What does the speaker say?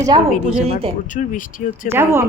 যাবো পুজো দিতে, প্রচুর বৃষ্টি হচ্ছে। যাবো।